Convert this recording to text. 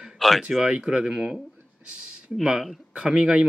道はいくらでも、まあ、紙が今。